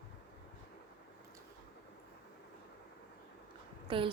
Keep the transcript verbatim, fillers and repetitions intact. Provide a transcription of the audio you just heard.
तेल।